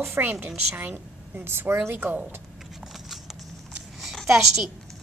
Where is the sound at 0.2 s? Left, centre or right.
Right.